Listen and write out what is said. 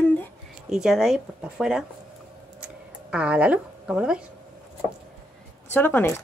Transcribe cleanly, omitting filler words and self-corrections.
Y ya de ahí, pues para afuera, a la luz, como lo veis. Solo con esto.